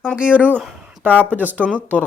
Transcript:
നമുക്ക് ഈ ഒരു ടാപ്പ് ജസ്റ്റ് ഒന്ന് തുറക്കാം.